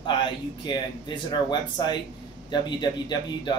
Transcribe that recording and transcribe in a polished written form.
You can visit our website, www.